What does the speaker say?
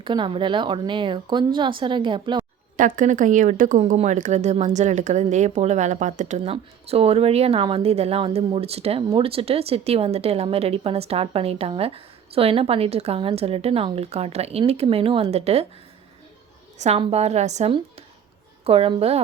நான் விடலை. உடனே கொஞ்சம் அசர கேப்பில் டக்குன்னு கையை விட்டு குங்குமம் எடுக்கிறது, மஞ்சள் எடுக்கிறது, இதே போல் வேலை பார்த்துட்டு இருந்தான். ஸோ ஒரு வழியாக நான் வந்து இதெல்லாம் வந்து முடிச்சுட்டேன். முடிச்சுட்டு சித்தி வந்துட்டு எல்லாமே ரெடி பண்ண ஸ்டார்ட் பண்ணிட்டாங்க. ஸோ என்ன பண்ணிகிட்ருக்காங்கன்னு சொல்லிட்டு நான் உங்களுக்கு காட்டுறேன். இன்றைக்கி மெனு வந்துட்டு சாம்பார், ரசம், குழம்பு.